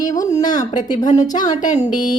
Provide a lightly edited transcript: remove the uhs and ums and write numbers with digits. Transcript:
ఉన్న ప్రతిభను చాటండి.